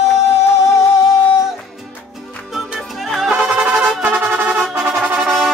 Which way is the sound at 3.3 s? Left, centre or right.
Centre.